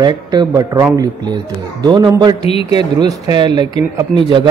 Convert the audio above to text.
Correct but wrongly placed. 2 number ठीक है, दुरुस्त है, लेकिन अपनी जगह।